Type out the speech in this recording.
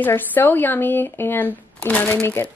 These are so yummy, and they make it